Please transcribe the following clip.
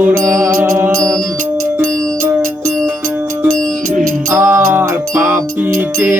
আর পাপীকে।